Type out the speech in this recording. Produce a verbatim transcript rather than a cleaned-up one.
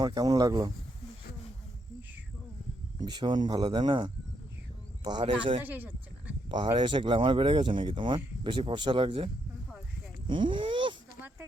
তোমার কেমন লাগলো? ভীষণ ভালো, তাই না? পাহাড়ে এসে শেষ হচ্ছে না। পাহাড়ে এসে গ্ল্যামার বেড়ে গেছে নাকি তোমার? বেশি ফর্সা লাগছে। হুম। তোমার।